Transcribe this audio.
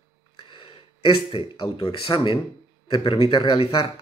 Este autoexamen te permite realizar